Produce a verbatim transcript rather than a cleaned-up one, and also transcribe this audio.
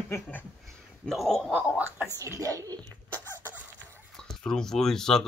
Штрумфови сака.